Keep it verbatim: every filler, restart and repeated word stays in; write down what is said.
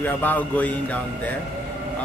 We're about going down there.